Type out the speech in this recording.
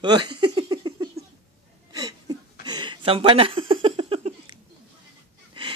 Sampa na.